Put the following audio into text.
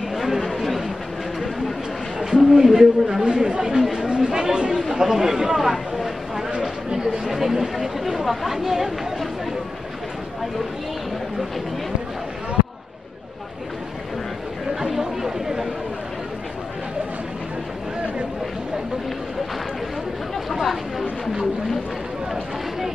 두분 무료고 나머지 5명이요.